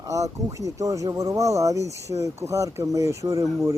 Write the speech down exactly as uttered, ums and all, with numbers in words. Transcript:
А кухні теж ворувала, а він з кухарками шури-мури.